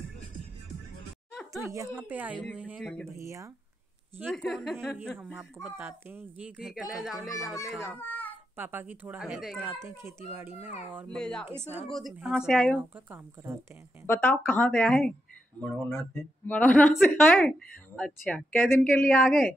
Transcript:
तो यहाँ पे आए हुए हैं भैया, ये कौन है ये हम आपको बताते हैं। ये घर पे करते हैं हमारे काम, पापा की थोड़ा हेल्प कराते हैं खेती बाड़ी में और मम्मी के साथ भैंस कहाँ से आए हो? का काम कराते हैं। बताओ कहाँ से आए? मड़ौना से। मड़ौना से आए? अच्छा, कै दिन के लिए आ गए?